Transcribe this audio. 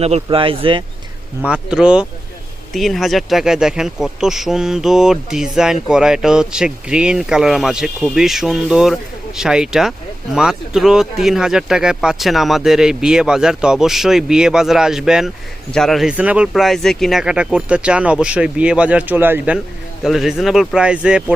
Reasonable প্রাইসে মাত্র 3000 টাকায় দেখেন কত সুন্দর ডিজাইন করা। এটা হচ্ছে গ্রিন কালারের মাঝে খুবই সুন্দর শাড়িটা, মাত্র 3000 টাকায় পাচ্ছেন আমাদের এই বিয়ে বাজার। তো অবশ্যই বিয়ে বাজার আসবেন, যারা রিজনেবল প্রাইসে কেনাকাটা করতে চান অবশ্যই বিয়ে বাজার চলে আসবেন, তাহলে রিজনেবল প্রাইসে।